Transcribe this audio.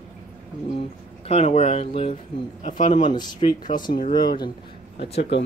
Kind of where I live. And I found him on the street crossing the road, and I took him.